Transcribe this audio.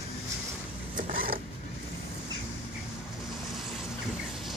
(no speech)